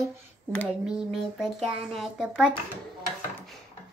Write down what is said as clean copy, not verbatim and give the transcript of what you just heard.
गर्मी में बचाना है तो।